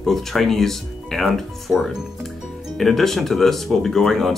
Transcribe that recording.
both Chinese and foreign. In addition to this, we'll be going on